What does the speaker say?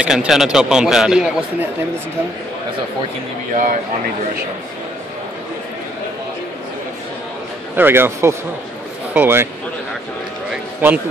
Antenna to a PwnPad. What's the name of this antenna? That's a 14 dBi omnidirectional. There we go, full way. One.